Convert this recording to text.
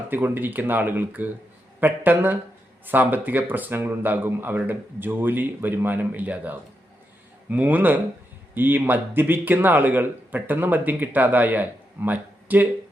നടത്തിക്കൊണ്ടിരിക്കുന്ന ആളുകൾക്ക് പെട്ടെന്ന് സാമ്പത്തിക പ്രശ്നങ്ങളുണ്ടാകും, അവരുടെ ജോലി വരുമാനം ഇല്ലാതാകും. മൂന്ന്, ഈ മദ്യപിക്കുന്ന ആളുകൾ പെട്ടെന്ന് മദ്യം കിട്ടാതായാൽ മറ്റ്